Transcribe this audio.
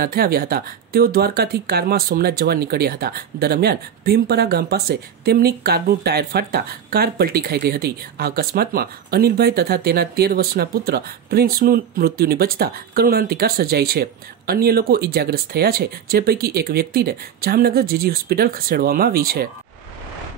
આવ્યા હતા. તેઓ દ્વારકાથી કારમાં સોમનાથ જવા નીકળ્યા હતા. દરમિયાન ભીમપરા ગામ પાસે તેમની કારનું ટાયર ફાટતા કાર પલટી ખાઈ ગઈ હતી. આ અકસ્માતમાં અનિલભાઈ તથા તેના 13 વર્ષના પુત્ર પ્રિન્સનું મૃત્યુ નિપજતા કરુણાંતિકા સર્જાઈ છે. અન્ય લોકો ઇજાગ્રસ્ત થયા છે, જે પૈકી એક વ્યક્તિને જામનગર જીજી હોસ્પિટલ ખસેડવામાં આવી છે.